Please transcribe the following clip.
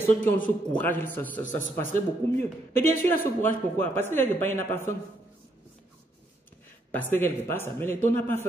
Qui ont ce courage, ça se passerait beaucoup mieux. Mais bien sûr, il a ce courage, pourquoi? Parce que quelque part, il n'a pas faim. Parce que quelque part, Samuel Eto'o n'a pas faim.